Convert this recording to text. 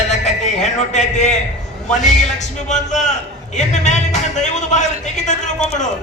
ಆಕೈತಿ, ಹೆಣ್ಣು ಹುಟ್ಟೈತಿ, ಮನೆಗೆ ಲಕ್ಷ್ಮಿ ಬಂದು ಇನ್ನು ಮೇಲೆ ನಿನ್ನ ದೈವದ ಬಾಗಿಲು ತೆಗಿತ ತಿಳ್ಕೊಂಬಿಡು.